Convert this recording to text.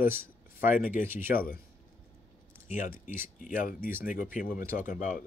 Fighting against each other. You have these Negropean women talking about